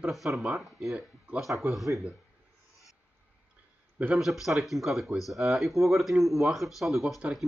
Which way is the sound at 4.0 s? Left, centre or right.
Right.